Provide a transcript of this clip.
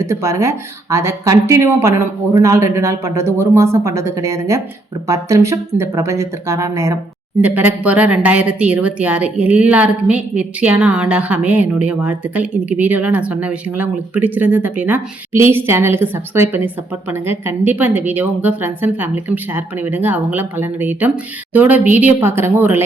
எடுத்து பாருங்கள். அதை கண்டினியூவாக பண்ணணும். ஒரு நாள் 2 நாள் பண்ணுறது, ஒரு மாதம் பண்ணுறது கிடையாதுங்க. ஒரு 10 நிமிஷம் இந்த பிரபஞ்சத்திற்கான நேரம். இந்த பிறக்க போகிற 2026 எல்லாருக்குமே வெற்றியான ஆண்டாக அமைய என்னுடைய வாழ்த்துக்கள். இன்றைக்கி வீடியோவில் நான் சொன்ன விஷயங்கள்லாம் உங்களுக்கு பிடிச்சிருந்தது அப்படின்னா ப்ளீஸ் சேனலுக்கு சப்ஸ்கிரைப் பண்ணி சப்போர்ட் பண்ணுங்கள். கண்டிப்பாக இந்த வீடியோவை உங்கள் ஃப்ரெண்ட்ஸ் அண்ட் ஃபேமிலிக்கும் ஷேர் பண்ணி விடுங்க. அவங்களும் பலனடையட்டும். இதோட வீடியோ பார்க்குறவங்க ஒரு